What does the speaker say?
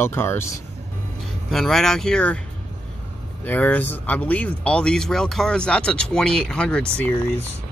Cars. Then right out here, there's, I believe, all these rail cars. That's a 2800 series.